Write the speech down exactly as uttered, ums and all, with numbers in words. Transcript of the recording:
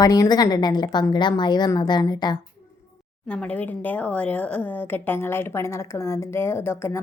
പണിയണത് കണ്ടിട്ടുണ്ടായിരുന്നില്ല, പങ്കിട അമ്മായി വന്നതാണ് കേട്ടോ. നമ്മുടെ വീടിന്റെ ഓരോ ഘട്ടങ്ങളായിട്ട് പണി നടക്കുന്നതിന്റെ ഇതൊക്കെ.